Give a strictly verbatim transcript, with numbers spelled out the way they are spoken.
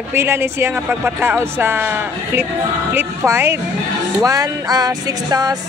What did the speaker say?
Pila ni siya nga pagpataod sa Flip Flip five, one uh, six.